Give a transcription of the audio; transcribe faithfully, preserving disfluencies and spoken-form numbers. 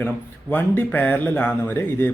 വണ്ടി പാരലൽ ആകുന്നവരെ ഇതേ.